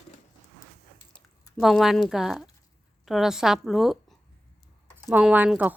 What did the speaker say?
บางวันก็โทรศัพท์ลุ บางวันก็